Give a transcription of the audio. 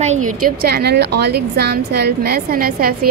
My YouTube channel All Exams Help. मैं सना सैफ़ी।